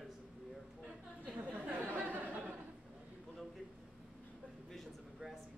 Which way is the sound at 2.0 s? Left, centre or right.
Right.